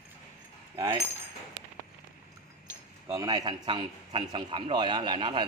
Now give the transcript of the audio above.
Đấy. Còn cái này thành sản phẩm rồi đó là nó là.